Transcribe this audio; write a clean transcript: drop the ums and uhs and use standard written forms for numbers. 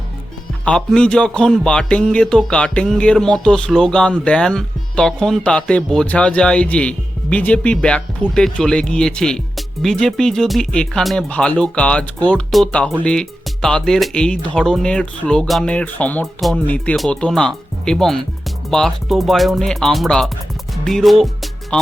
আপনি যখন বাটেঙ্গে তো কাটেঙ্গের মতো স্লোগান দেন, তখন তাতে বোঝা যায় যে বিজেপি ব্যাকফুটে চলে গিয়েছে। বিজেপি যদি এখানে ভালো কাজ করত, তাহলে তাদের এই ধরনের স্লোগানের সমর্থন নিতে হতো না এবং বাস্তবায়নে আমরা দৃঢ়।